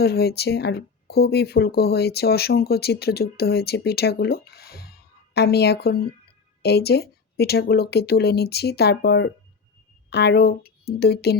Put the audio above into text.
হয়েছে আর খুবই ফুলকো হয়েছে, অসংখ্য চিত্রযুক্ত হয়েছে পিঠাগুলো। আমি এখন এই যে পিঠাগুলোকে তুলে নিচ্ছি, তারপর আরও 2-3।